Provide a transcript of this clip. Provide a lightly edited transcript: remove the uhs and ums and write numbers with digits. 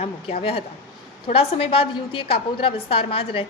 મૂકી આવ્યા હતા. થોડા સમય બાદ યુવતીએ કાપોદ્રા વિસ્તારમાં જ રહેતા.